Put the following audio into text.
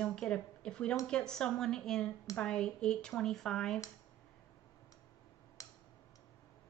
If we don't get someone in by 8:25.